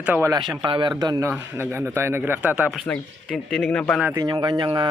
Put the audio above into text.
Ito, wala siyang power doon, no. Nag-ano tayo, nagrekta, tapos tinignan pa natin yung kanyang